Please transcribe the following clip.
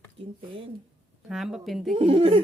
กินเป็น หาบ่เป็นแต่กินเป็น